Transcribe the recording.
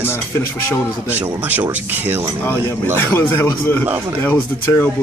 And I finished with shoulders today. My shoulders killing me. Oh yeah, man. That was the terrible.